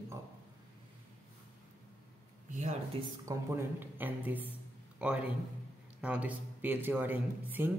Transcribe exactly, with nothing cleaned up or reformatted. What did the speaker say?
Off. Here this component and this wiring, now this P L C wiring sync.